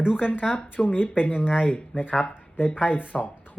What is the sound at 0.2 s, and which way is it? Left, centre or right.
Speech, left.